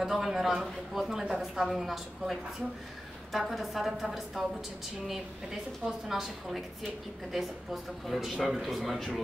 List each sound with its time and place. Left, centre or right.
0.0 s a woman's voice: centre